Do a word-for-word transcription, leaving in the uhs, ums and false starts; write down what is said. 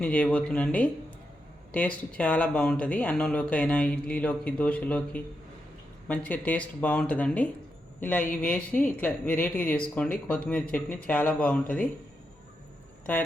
చేయబోతున్నాండి. Taste చాలా బాగుంటుంది. అన్నంలోకైనా ఇడ్లీలోకి దోశలోకి మంచిగా టేస్ట్ బాగుంటుందండి. ఇలా ఇవి వేసి ఇట్లా వెరైటీగా చేసుకోండి. కొత్తిమీర చట్నీ చాలా బాగుంటుంది. తయారు.